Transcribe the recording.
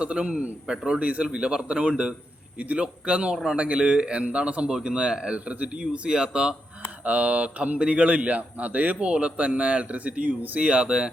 ത്തിലും petrol diesel വില വർധനവുണ്ട്. ഇതിലൊക്കെ എന്ന് പറഞ്ഞിട്ടുണ്ടെങ്കിൽ എന്താണ് സംഭവിക്കുന്നത്? ഇലക്ട്രിസിറ്റി യൂസ് ചെയ്യാത്ത കമ്പനികളില്ല. അതേപോലെ തന്നെ ഇലക്ട്രിസിറ്റി യൂസ് ചെയ്യാതെ.